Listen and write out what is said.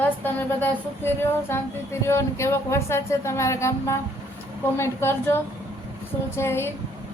બસ તમે બધા સુખી રહ્યો, શાંતિથી રહ્યો. અને કેવોક વરસાદ છે તમારા ગામમાં, કોમેન્ટ કરજો શું છે એ.